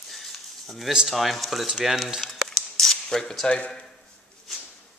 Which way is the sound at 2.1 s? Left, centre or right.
Centre.